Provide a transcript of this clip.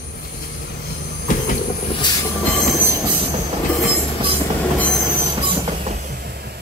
(no speech)